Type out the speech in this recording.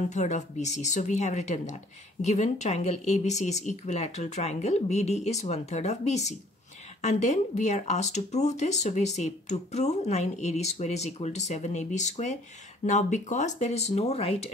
1/3 of BC. So we have written that. Given triangle ABC is equilateral triangle, BD is 1/3 of BC. And then we are asked to prove this. So we say to prove 9AD square is equal to 7AB square. Now, because there is no right